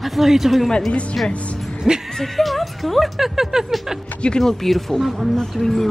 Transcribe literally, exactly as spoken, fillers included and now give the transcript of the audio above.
I thought you were talking about this dress. I was like, yeah, that's cool. You can look beautiful. Mum, I'm not doing.